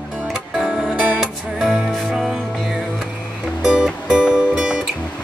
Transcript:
I am free from you.